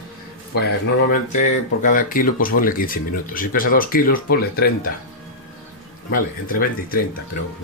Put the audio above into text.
Pues normalmente por cada kilo pues ponle 15 minutos. Si pesa 2 kilos, ponle 30. Vale, entre 20 y 30, pero